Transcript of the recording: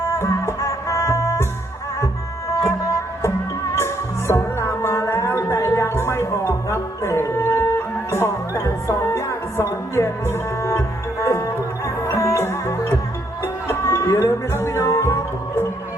สอนรามมาแล้วแต่ยังไม่ออกครับเนี่ยออกแต่สอนยากสอนเย็น อย่าลืมนะครับพี่น้อง